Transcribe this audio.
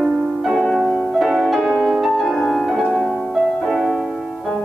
(no speech)